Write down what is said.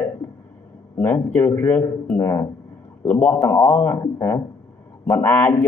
ណាជ្រើសរើសណារបស់ទាំងអស់ណា មិនអាច។